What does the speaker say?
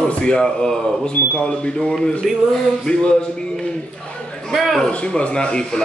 See how what's McCauley be doing this? B Love. B Love should be eating. Bro. Bro, she must not eat for like.